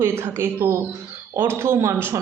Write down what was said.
হয়ে থাকে তো অর্থ মান।